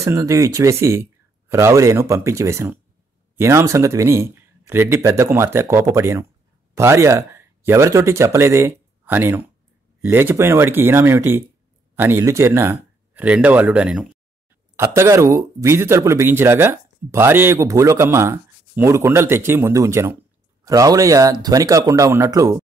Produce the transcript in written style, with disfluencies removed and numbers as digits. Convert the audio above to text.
ఇచ్చివేసి రావులేను పంపించివేశాను. ఇనాం సంగతి విని రెడ్డి పెద్ద కుమార్తె కోపపడేను. భార్య ఎవరితోటి చెప్పలేదే అనేను. లేచిపోయిన వాడికి ఈనామేమిటి అని ఇల్లు చేరిన రెండవ అల్లుడు అనేను. అత్తగారు వీధి తలుపులు బిగించిలాగా భార్యకు భూలోకమ్మ 3 కుండలు తెచ్చి ముందు ఉంచెను. రావులయ్య ధ్వని కాకుండా ఉన్నట్లు.